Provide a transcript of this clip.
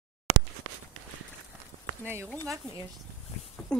Nee, Jeroen, wij gaan eerst.